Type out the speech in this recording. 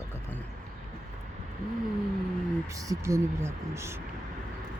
Kafana. Pisliklerini bırakmış.